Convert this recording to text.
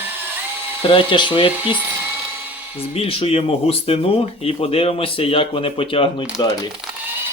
Третя швидкість. Збільшуємо густину і подивимося, як вони потягнуть далі.